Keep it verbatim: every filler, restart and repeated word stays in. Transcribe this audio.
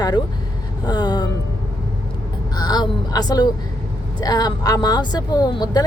అసలు ఆ మాంసపు ముద్దలు.